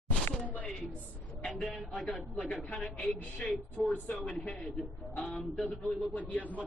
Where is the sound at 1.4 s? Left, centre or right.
Centre.